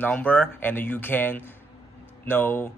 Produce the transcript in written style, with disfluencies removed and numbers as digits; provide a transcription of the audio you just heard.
Number and you can know.